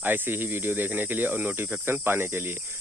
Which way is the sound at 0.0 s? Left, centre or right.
Right.